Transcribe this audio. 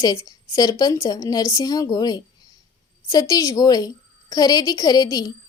तसेच सरपंच नरसिंह गोळे, सतीश गोळे, खरेदी.